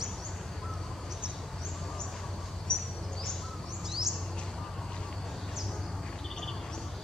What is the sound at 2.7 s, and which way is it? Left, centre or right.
Bird, centre.